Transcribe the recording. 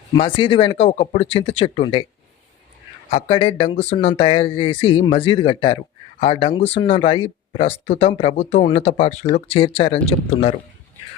మసీదు వెనుక ఒకప్పుడు చింత చెట్టు ఉండే. అక్కడే డంగు సున్నం తయారు చేసి మసీదు కట్టారు. ఆ డంగు సున్నం రాయి ప్రస్తుతం ప్రభుత్వ ఉన్నత పాఠశాలలో చేర్చారని చెప్తున్నారు.